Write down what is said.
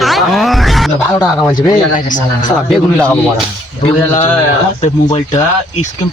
ভালো টাকা কামাইছে বে শালা, বেগুনি লাগাবো মারা। মোবাইলটা স্ক্রিন।